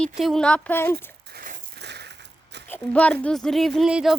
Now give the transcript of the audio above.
Tył napęd. Bardzo zrywny.